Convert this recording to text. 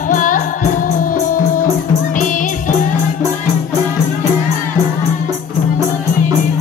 Waktu di sepanjang jalan.